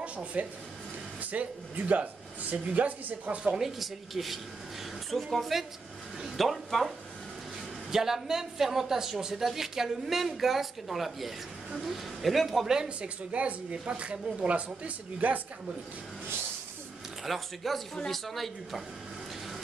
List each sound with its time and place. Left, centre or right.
0.0 s speech: right
3.5 s speech: centre
7.9 s a woman's voice: centre
12.6 s speech: centre; by 15.4 s right
17.2 s speech: centre